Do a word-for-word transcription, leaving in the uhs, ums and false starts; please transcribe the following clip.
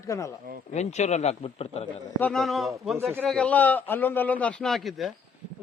ಇಟ್ಕೊಳಲ್ಲ. ವೆಂಚೂರಲ್ಲಿ ಹಾಕ್ಬಿಟ್ಬಿಡ್ತಾರೆ ಹಂಗಾರೆ. ಸರ್, ನಾನು ಒಂದ್ ಎಕರೆಗೆಲ್ಲ ಅಲ್ಲೊಂದು ಅಲ್ಲೊಂದು ಅರ್ಶಿನ ಹಾಕಿದ್ದೆ.